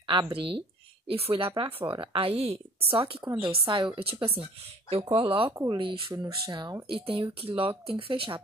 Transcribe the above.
Abri e fui lá pra fora. Aí, só que quando eu saio, eu, tipo assim, eu coloco o lixo no chão e tenho que logo tem que fechar.